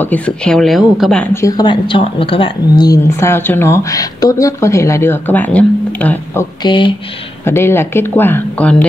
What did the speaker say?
Cái sự khéo léo của các bạn, chứ các bạn chọn và các bạn nhìn sao cho nó tốt nhất có thể là được các bạn nhé. Rồi, ok. Và đây là kết quả. Còn